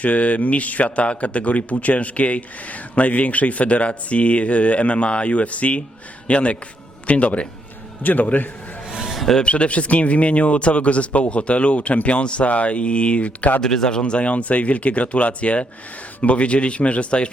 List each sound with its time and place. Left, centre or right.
0.0 s a man's voice: left
8.0 s a man's voice: left
9.1 s music: centre
9.4 s a man's voice: left
13.6 s speech: centre
14.0 s a man's voice: left